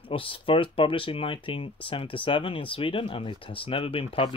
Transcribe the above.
It was first published in 1977 in Sweden, and it has never been published.